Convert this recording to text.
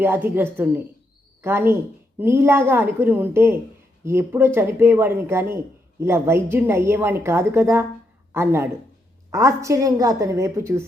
వ్యాధిగ్రస్తుణ్ణి. కానీ నీలాగా అనుకుని ఉంటే ఎప్పుడో చనిపోయేవాడిని, కానీ ఇలా వైద్యుణ్ణి అయ్యేవాడిని కాదు కదా అన్నాడు. ఆశ్చర్యంగా అతని వైపు చూసి.